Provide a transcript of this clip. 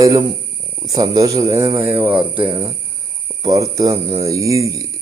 എന്തായാലും സന്തോഷകരമായ വാർത്തയാണ് പുറത്തു വന്നത്. ഈ